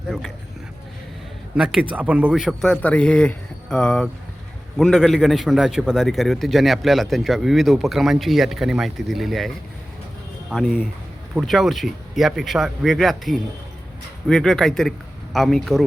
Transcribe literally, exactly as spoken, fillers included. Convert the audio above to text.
Okay, नक्कीच आपण बघू शकतो. तर हे अ, गुंडगल्ली गणेश मंडळाचे पदाधिकारी होते, ज्यांनी आपल्याला त्यांच्या विविध उपक्रमांची या ठिकाणी माहिती दिलेली आहे आणि पुढच्या वर्षी यापेक्षा वेगळ्या थीम, वेगळं काहीतरी आम्ही करू.